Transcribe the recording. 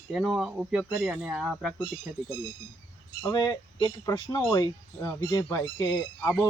તેનો ઉપયોગ કરી અને આ પ્રાકૃતિક ખેતી કરીએ છીએ. હવે એક પ્રશ્ન હોય વિજયભાઈ, કે આબો.